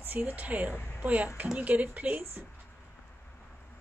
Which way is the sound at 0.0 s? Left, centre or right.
Right.